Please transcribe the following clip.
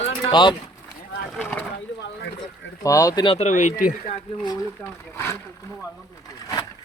പാവത്തിന് അത്ര വെയിറ്റ്.